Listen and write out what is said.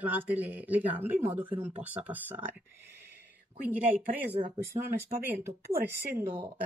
Le gambe in modo che non possa passare. Quindi lei, presa da questo enorme spavento, pur essendo